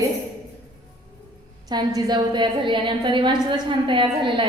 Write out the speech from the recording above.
छान जिजाऊ तयार झाली आणि आमचा रिवांश सुद्धा छान तयार झालेला आहे.